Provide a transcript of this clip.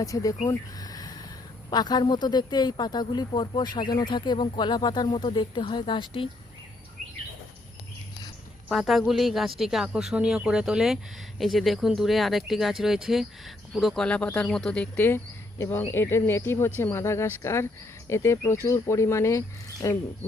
আছে দেখুন, পাখার মতো দেখতে। এই পাতাগুলি পরপর সাজানো থাকে এবং কলা পাতার মতো দেখতে হয় গাছটি। পাতাগুলি গাছটিকে আকর্ষণীয় করে তোলে। এই যে দেখুন, দূরে আরেকটি গাছ রয়েছে, পুরো কলা পাতার মতো দেখতে। এবং এটা নেটিভ হচ্ছে মাদাগাস্কার। এতে প্রচুর পরিমাণে।